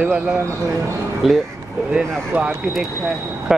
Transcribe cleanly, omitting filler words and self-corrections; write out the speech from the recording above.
वाला ना कोई लेना आपको आर्किटेक्ट है।